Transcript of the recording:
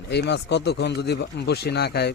এই মাছ কতক্ষণ যদি বসি না খায়?